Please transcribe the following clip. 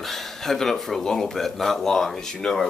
I've been up for a little bit, not long. As you know, I